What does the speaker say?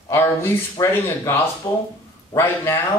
Are we spreading a gospel right now?